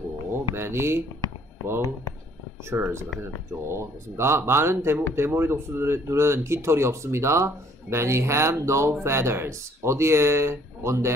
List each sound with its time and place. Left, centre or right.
0.3 s speech: right
2.7 s speech: right